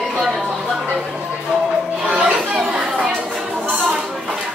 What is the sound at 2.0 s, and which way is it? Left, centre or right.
Chatter, right.